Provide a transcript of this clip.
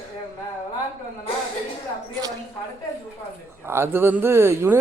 விளாண்டு வந்தேன்னா வெயில்ல அப்படியே வந்து படுத்தேன், தூக்கம் வந்துருச்சு. அது வந்து.